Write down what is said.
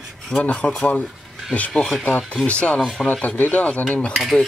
ואני יכול כבר לשפוך את התמיסה על המכונת הגלידה, אז אני מכבה.